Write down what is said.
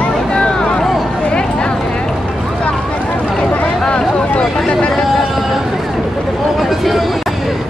あ、そうそう。